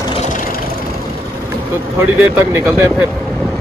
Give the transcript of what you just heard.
तो थोड़ी देर तक निकलते हैं फिर।